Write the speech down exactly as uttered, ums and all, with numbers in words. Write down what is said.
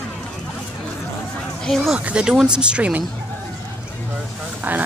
Hey, look, they're doing some streaming. And